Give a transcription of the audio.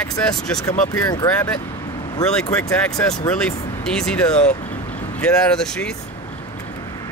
Access, just come up here and grab it. Really quick to access, really easy to get out of the sheath.